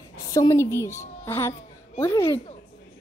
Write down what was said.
So many views. I have 100.